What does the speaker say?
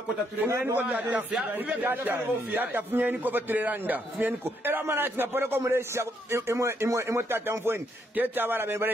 Fumyeniko tata. Tata, tata, fumyeniko pa tulelanda. Fumyeniko. Elo amalaiti nga paleko mulesha imwe tata mfweni. Teta abana benu.